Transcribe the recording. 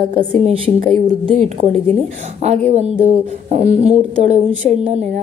ಹಸಿಮೆಣ್ಸಿನ್ಕಾಯಿ ಹುರಿದು ಇಟ್ಕೊಂಡಿದ್ದೀನಿ. ಹಾಗೆ ಒಂದು 3 ತೊಳೆ ಹುಣಸೆಹಣ್ಣನ್ನ ನೆನೆ.